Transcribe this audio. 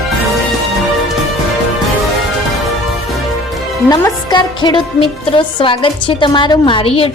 નમસ્કાર ખેડૂત મિત્રો, સ્વાગત છે તમારું મારી.